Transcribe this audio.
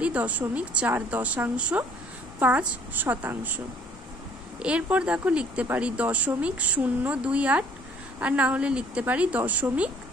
0.4 দশাংশ 5 শতাংশ। এরপর দেখো লিখতে পারি 0.028, আর না হলে লিখতে পারি দশমিক।